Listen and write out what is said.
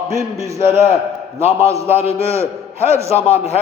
Rabbim bizlere namazlarını her zaman her